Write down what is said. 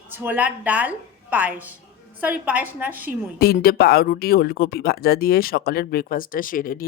ছোলার ডাল, পায়েস, সরি পায়েস না, সিমুই। তিনটে পাউরুটি ওলকপি ভাজা দিয়ে সকালের ব্রেকফাস্টটা সেরে নিলাম।